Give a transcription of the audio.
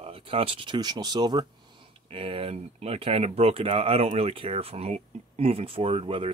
Constitutional silver, and I kind of broke it out. I don't really care from moving forward whether